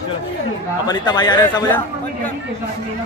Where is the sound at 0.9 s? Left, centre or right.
Centre.